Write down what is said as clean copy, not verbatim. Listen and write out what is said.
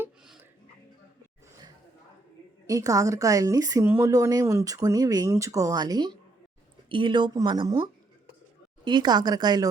ఈ కాకరకాయల్ని సిమ్ములోనే ఉంచుకుని వేయించుకోవాలి. ఈలోపు మనము ఈ కాకరకాయలో.